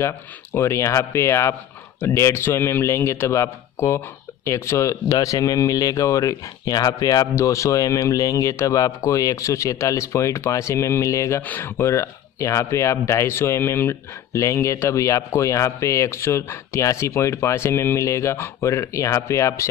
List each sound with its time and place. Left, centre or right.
0.0 s speech: left
11.4 s speech: left
11.8 s speech: left